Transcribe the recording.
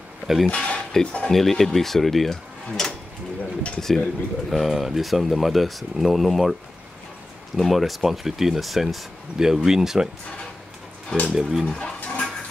I think nearly 8 weeks already. Yeah. You see, this one, the mothers, no more responsibility in the sense they are weaned, right? They are weaned.